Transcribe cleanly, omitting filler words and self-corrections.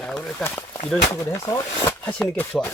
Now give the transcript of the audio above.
그러니까 이런 식으로 해서 하시는 게 좋아요.